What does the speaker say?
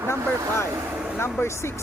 Number 5, number 6.